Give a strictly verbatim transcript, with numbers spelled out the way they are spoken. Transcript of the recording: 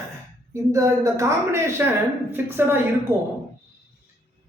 இந்த இந்த காம்பினேஷன் ஃபிக்ஸடாக இருக்கும்.